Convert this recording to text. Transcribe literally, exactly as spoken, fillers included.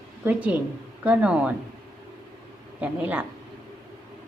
ก็จริงก็นอน แต่ไม่หลับ